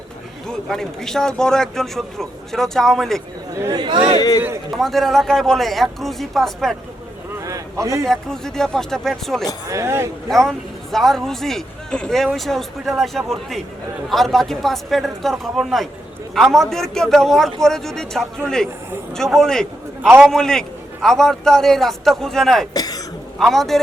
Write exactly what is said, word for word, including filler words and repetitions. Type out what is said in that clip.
মানে বিশাল বড় একজন শত্রু, সেটা হচ্ছে আওয়ামী লীগ। আমাদের এলাকায় বলে এক রুজি পাঁচ প্যাট, অর্থাৎ এক রুজি দিয়ে পাঁচটা পেট চলে। এখন যার রুজি এ ওইসে হসপিটাল আইসা ভর্তি, আর বাকি পাঁচ প্যাটের তো আর খবর নাই। আমাদেরকে ব্যবহার করে যদি ছাত্রলীগ, যুবলীগ, আওয়ামী লীগ আবার তার এই রাস্তা খুঁজে নেয়, আমাদের।